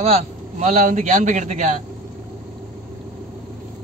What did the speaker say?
வா, முதல்ல வந்து can back எடுத்துக்க.